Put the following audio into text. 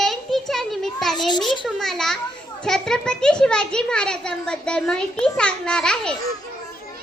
जयंतीच्या निमित्ताने मी तुम्हाला छत्रपती शिवाजी महाराजांबद्दल माहिती सांगणार आहे.